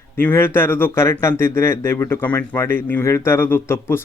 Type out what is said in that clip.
ನೀವು ಹೇಳ್ತಾ ಇರೋದು ಕರೆಕ್ಟ್ ಅಂತಿದ್ದರೆ ದಯವಿಟ್ಟು ಕಮೆಂಟ್ ಮಾಡಿ. ನೀವು ಹೇಳ್ತಾ ಇರೋದು ತಪ್ಪು.